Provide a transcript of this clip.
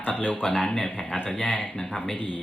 ตัดเร็วกว่านั้นเนี่ยแผลอาจจะแยกนะครับไม่ดี